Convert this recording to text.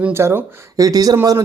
చూపించారు. ఈ టీజర్ మాత్రం.